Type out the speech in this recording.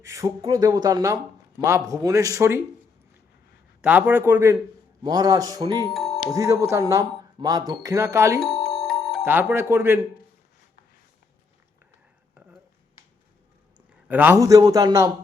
শুক্র দেবতার নাম মা ভুবনেশ্বরী। তারপরে করবেন মহারাজ শনি অধিদেবতার নাম মা দক্ষিণাকালী। তারপরে করবেন রাহু দেবতার নাম।